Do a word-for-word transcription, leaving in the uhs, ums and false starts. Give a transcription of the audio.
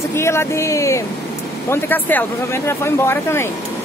Aqui é lá de Monte Castelo, provavelmente já foi embora também.